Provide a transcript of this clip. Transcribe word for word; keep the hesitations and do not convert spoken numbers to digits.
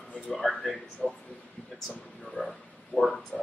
Familiar with Art Davis. Hopefully you can get some of your uh, work.